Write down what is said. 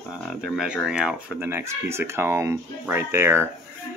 They're measuring out for the next piece of comb right there.